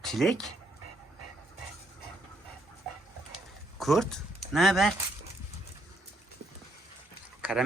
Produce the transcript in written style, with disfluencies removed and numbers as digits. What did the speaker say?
Çilek. Kurt. Ne haber?